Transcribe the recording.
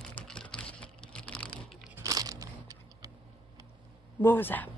What was that?